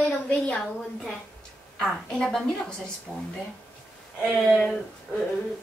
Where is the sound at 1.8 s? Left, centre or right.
Centre.